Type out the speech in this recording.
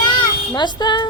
મસ્ત.